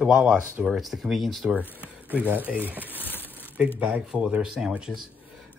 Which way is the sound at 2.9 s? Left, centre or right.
Centre.